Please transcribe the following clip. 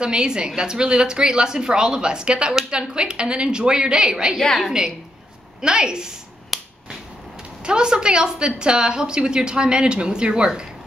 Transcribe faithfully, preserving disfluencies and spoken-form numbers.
Amazing. That's really, that's a great lesson for all of us. Get that work done quick and then enjoy your day, right? Your Yeah. evening. Nice. Tell us something else that uh, helps you with your time management, with your work.